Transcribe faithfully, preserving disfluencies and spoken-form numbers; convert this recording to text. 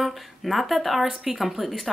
Not that the R S P completely stopped.